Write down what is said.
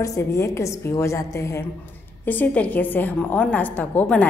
से भी ये क्रिस्पी हो जाते हैं। इसी तरीके से हम और नाश्ता को बनाए।